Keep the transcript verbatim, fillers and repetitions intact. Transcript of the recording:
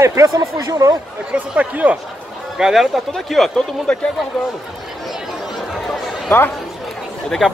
A imprensa não fugiu, não. A imprensa tá aqui, ó. A galera tá toda aqui, ó. Todo mundo aqui aguardando. Tá? E daqui a